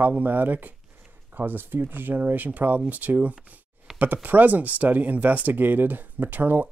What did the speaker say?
Problematic, causes future generation problems too. But the present study investigated maternal